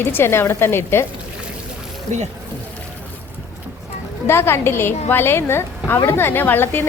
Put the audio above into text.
തിരിച്ച് തന്നെ അവിടെ തന്നെ ഇട്ട്. ഇതാ കണ്ടില്ലേ, വലയെന്ന് അവിടുന്ന് തന്നെ വള്ളത്തിൽ നിന്ന്.